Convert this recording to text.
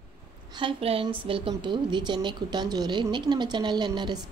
Hi friends, welcome to the Chennai Kootanchoru. இன்றைக்கி நம்ம சேனலில் என்ன ரெசிபி